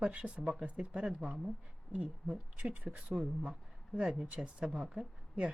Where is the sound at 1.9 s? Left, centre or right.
Right.